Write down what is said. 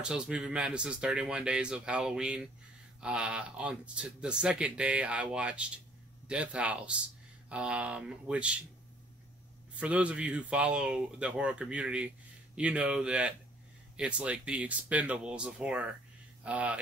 Martel's Movie Madness' 31 Days of Halloween. On the second day, I watched Deathhouse, which, for those of you who follow the horror community, you know that it's like the Expendables of horror.